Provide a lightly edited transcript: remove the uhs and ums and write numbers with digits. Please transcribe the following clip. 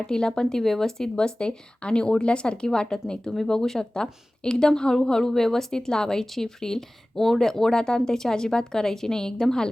पाठीला पण ती व्यवस्थित बसते आणि ओढल्यासारखी वाटत नाही. तुम्ही बघू शकता, एकदम हळूहळू व्यवस्थित लावायची फ्रील, ओढाताण त्याची अजिबात करायची नाही, एकदम.